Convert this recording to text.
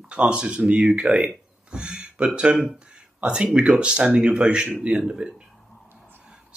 classes in the UK. But I think we got a standing ovation at the end of it.